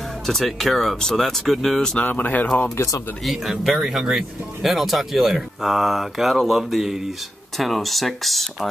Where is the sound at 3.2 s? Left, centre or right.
Centre.